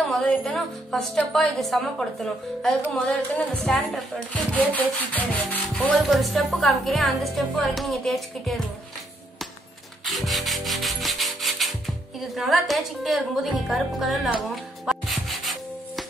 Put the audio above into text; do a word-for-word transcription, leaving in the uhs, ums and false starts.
முதல் எடுத்தோன்னா ஃபர்ஸ்ட் ஸ்டெப்பாக இதை சமப்படுத்தணும். அதுக்கு முதல் எடுத்தோன்னா இந்த ஸ்டாண்ட் பேப்பர் எடுத்து இப்படியே தேய்ச்சிக்கிட்டே இருங்க. உங்களுக்கு ஒரு ஸ்டெப்பு காமிக்கிறேன், அந்த ஸ்டெப்பு வரைக்கும் நீங்கள் தேய்ச்சிக்கிட்டே இருங்க. இது நல்லா தேய்ச்சிக்கிட்டே இருக்கும்போது இங்கே கருப்பு கலர்ல ஆகும்.